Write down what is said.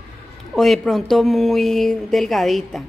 O de pronto muy delgadita.